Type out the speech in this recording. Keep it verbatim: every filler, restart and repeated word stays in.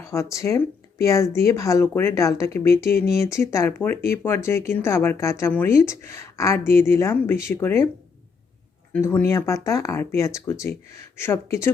হচ্ছে পেঁয়াজ দিয়ে ভালো করে ডালটাকে বেটিয়ে নিয়েছি। তারপর এই পর্যায়ে কিন্তু আবার কাঁচামরিচ আর দিয়ে দিলাম বেশি করে ধনিয়া পাতা আর পেঁয়াজ কুচি, সব কিছু।